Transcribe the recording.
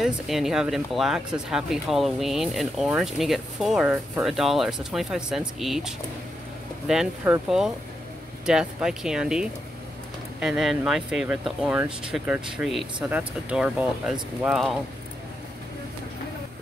And you have it in black, says Happy Halloween in orange, and you get 4 for $1, so 25 cents each. Then purple, Death by Candy, and then my favorite, the orange Trick or Treat. So that's adorable as well.